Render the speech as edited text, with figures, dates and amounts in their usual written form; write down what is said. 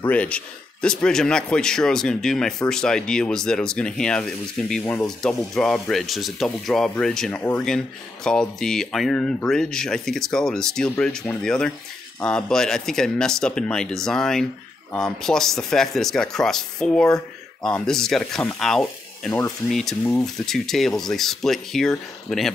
Bridge. This bridge, I'm not quite sure I was going to do. My first idea was that it was going to be one of those double drawbridge. There's a double drawbridge in Oregon called the Iron Bridge, I think it's called, or the Steel Bridge, one or the other. But I think I messed up in my design. Plus the fact that it's got to cross four. This has got to come out in order for me to move the two tables. They split here. I'm going to have